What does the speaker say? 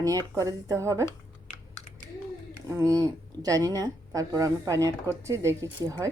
Add করে দিতে হবে, আমি জানি না, তারপর আমি পানি অ্যাড করছি, দেখি কি হয়।